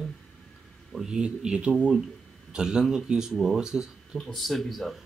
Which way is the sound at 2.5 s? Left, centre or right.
Centre.